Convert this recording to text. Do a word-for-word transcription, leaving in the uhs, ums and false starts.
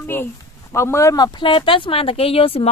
នេះបើមើលមកផ្លែទៅស្មានតែគេយកស៊ីម៉។